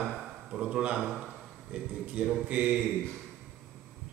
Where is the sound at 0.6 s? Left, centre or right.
Right.